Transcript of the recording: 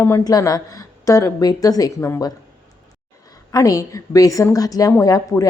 म्हटलं ना तर बेतच एक नंबर. आणि बेसन घातल्यामुळे या पुऱ्या.